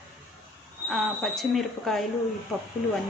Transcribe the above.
పచ్చిమిరపకాయలు, ఈ పప్పులు అన్నీ.